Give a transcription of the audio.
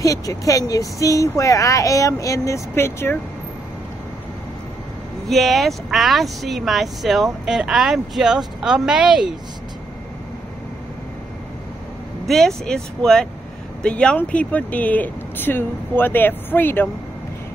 Picture. Can you see where I am in this picture? Yes, I see myself, and I'm just amazed. This is what the young people did for their freedom.